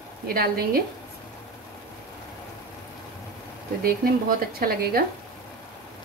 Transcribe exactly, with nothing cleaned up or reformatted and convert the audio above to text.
ये डाल देंगे तो देखने में बहुत अच्छा लगेगा।